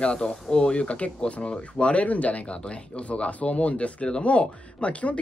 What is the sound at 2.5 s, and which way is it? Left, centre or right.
Speech, left.